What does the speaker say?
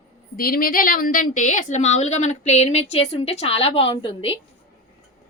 దీని మీద ఎలా ఉందంటే అసలు మామూలుగా మనకు ప్లేన్ మీద చేసి ఉంటే చాలా బాగుంటుంది.